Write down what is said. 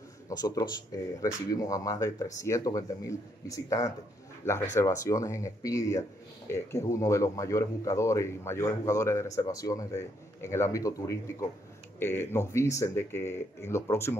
Nosotros recibimos a más de 320.000 visitantes. Las reservaciones en Expedia, que es uno de los mayores buscadores y mayores jugadores de reservaciones en el ámbito turístico, nos dicen de que en los próximos